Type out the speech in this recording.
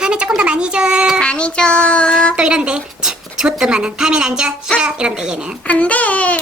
다음에 조금 더 많이 줘. 많이 줘. 또 이런데 줬더만은 다음엔 안 줘. 싫어. 이런데 얘는. 안 돼.